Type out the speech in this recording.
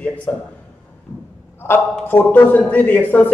Reaction. अब photosynthesis reaction से।